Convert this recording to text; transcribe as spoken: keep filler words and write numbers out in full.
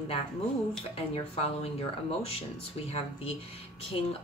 That move and you're following your emotions. We have the King.